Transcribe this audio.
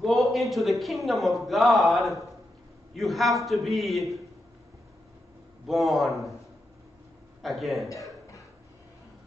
Go into the kingdom of God, you have to be born again.